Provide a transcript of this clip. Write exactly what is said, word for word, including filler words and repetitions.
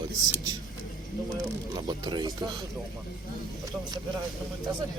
двадцять на батарейках. Дома. Потом собирают, думаю, да заберу.